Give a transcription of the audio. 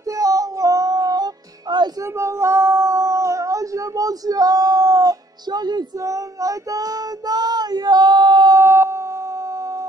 掉我，爱什么爱，爱什么想，相信真爱的那样。